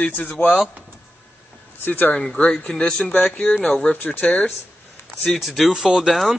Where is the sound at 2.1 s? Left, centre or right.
Centre.